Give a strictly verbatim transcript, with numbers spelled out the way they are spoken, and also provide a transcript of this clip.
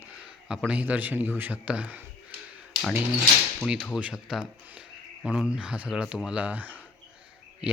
आपणही दर्शन घेऊ शकता आणि पुनीत होऊ शकता. म्हणून हा सगळा तुम्हाला.